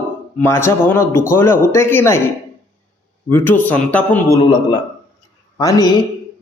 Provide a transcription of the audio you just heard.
माझ्या भावना दुखावल्या होत्या की नाही? विठू संतापून बोलू लागला आणि.